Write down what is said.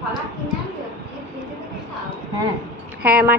হ্যাঁ। হ্যাঁ মা।